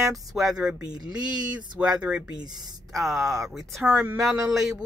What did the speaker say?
Whether it be leads, whether it be return mailing labels.